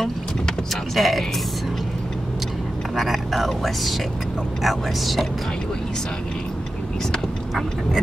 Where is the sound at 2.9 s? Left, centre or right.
Centre.